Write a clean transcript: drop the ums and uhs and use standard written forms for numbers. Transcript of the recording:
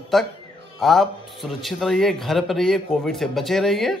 तक आप सुरक्षित रहिए, घर पर रहिए, कोविड से बचे रहिए।